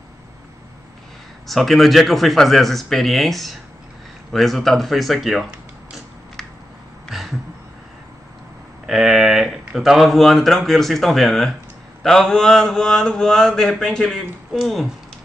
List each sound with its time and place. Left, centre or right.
1.5 s speech: centre
7.1 s a sound: centre
8.8 s speech: centre
12.0 s mantra: centre